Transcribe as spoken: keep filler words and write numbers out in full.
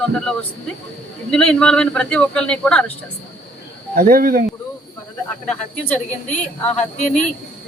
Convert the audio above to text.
తొందరలో వస్తుంది. ఇందులో ఇన్వాల్వ్ అయిన ప్రతి ఒక్కరిని కూడా అరెస్ట్ చేస్తాం. అదేవిధంగా ఇప్పుడు అక్కడ హత్య జరిగింది. ఆ హత్యని.